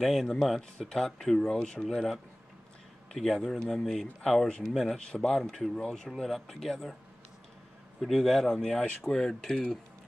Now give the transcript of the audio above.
Day and the month, the top two rows are lit up together, and then the hours and minutes, the bottom two rows are lit up together. We do that on the I2 2